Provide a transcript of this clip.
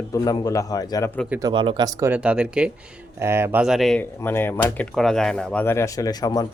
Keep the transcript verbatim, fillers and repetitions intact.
দুর্নামগুলো হয়। যারা প্রকৃত ভালো কাজ করে তাদেরকে বাজারে মানে মার্কেট করা যায় না, বাজারে আসলে সম্মান।